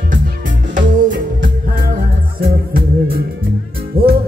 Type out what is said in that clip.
Oh, how I suffered. Oh.